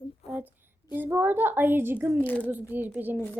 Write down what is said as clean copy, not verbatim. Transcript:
Evet. Biz bu arada ayıcıgım diyoruz birbirimize.